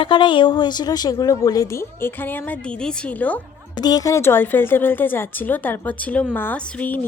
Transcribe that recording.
কারা এও হয়েছিল সেগুলো বলে দিই। এখানে আমার দিদি ছিল, দিদি এখানে জল ফেলতে ফেলতে যাচ্ছিল। তারপর ছিল মা, শ্রী।